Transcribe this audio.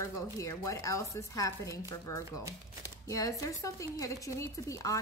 Virgo here? What else is happening for Virgo? Yeah, is there something here that you need to be